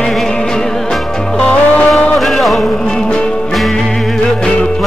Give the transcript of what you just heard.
All alone here in the